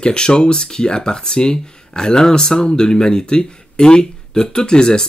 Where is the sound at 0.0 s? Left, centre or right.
Left.